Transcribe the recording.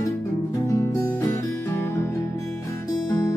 (no speech)